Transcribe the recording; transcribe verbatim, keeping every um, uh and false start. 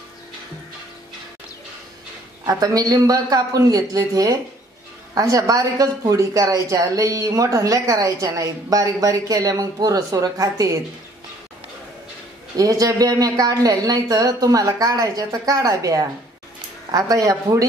आता मी लिंब कापून घेतलेत. हे अशा बारीकच फोडी करायच्या, लई मोठ्या करायच्या नाहीत. बारीक बारीक केल्या मग पोरं सोरं खातेत. ह्याच्या बिया मी काढलेल्या नाही तर तुम्हाला काढायच्या तर काढा बिया. आता ह्या फोडी.